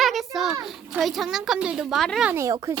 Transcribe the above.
하겠어. 저희 장난감들도 말을 하네요. 그.